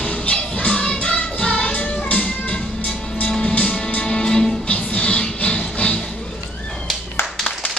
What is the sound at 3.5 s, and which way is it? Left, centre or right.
Music, left.